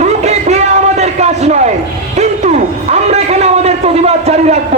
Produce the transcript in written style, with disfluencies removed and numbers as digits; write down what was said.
রুখে দেওয়া আমাদের কাজ নয়, কিন্তু আমরা এখানে আমাদের প্রতিবাদ জারি রাখবো।